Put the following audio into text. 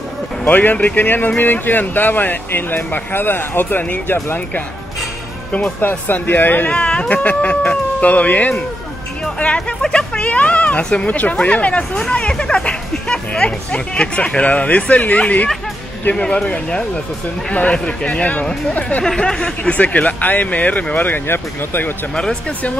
Oigan, riquenianos, miren quién andaba en la embajada, otra ninja blanca. ¿Cómo estás, Sandy Ael? Hola. ¿Todo bien? Hace mucho frío. Hace mucho frío. Estamos A -1 y ese no Qué exagerada. Dice Lili que me va a regañar, la Asociación de Madres Riqueniano. Dice que la AMR me va a regañar porque no traigo chamarra. Es que hacía